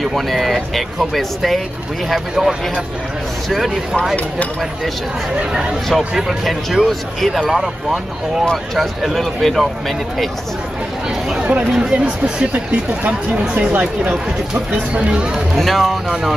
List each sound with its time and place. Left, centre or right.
0.0 s speech: centre
5.5 s speech: centre
5.9 s speech: centre
7.5 s speech: centre
11.7 s speech: centre
12.0 s speech: right
15.5 s speech: centre